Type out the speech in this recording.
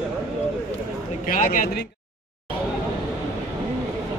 क्या गैदरिंग।